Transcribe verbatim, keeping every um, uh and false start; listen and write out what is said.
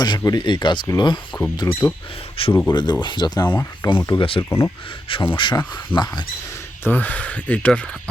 আশা করি এই কাজগুলো খুব দ্রুত শুরু করে দেব, যাতে আমার টমেটো গাছের কোনো সমস্যা না হয়। তো এটার।